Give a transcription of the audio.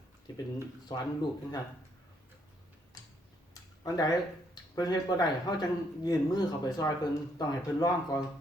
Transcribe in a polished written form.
ที่เป็นสอนลูกจั่งซั้น อันใดเพิ่นเฮ็ดบ่ได้เฮาจั่งยื่นมือเข้าไปซอยเพิ่นต้องให้เพิ่นลองก่อน